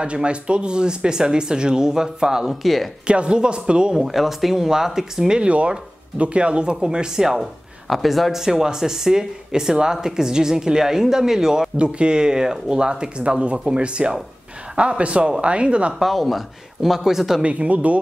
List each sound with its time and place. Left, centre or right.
0.0 s speech: right
2.6 s speech: centre
3.1 s speech: right
4.0 s speech: centre
5.5 s speech: right; by 7.4 s centre
7.9 s speech: centre
11.7 s speech: right
15.9 s speech: centre
17.4 s speech: right